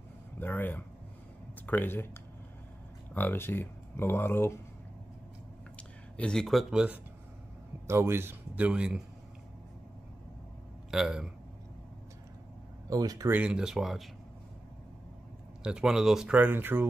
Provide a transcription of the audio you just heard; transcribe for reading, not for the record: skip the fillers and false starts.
There I am. It's crazy. Obviously, Movado is equipped with always doing, always creating this watch. It's one of those tried and true